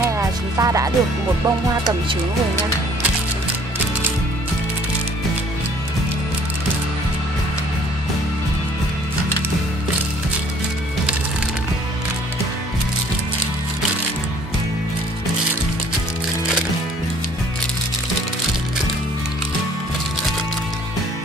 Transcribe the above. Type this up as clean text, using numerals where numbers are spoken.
Này là chúng ta đã được một bông hoa cẩm chướng rồi nha.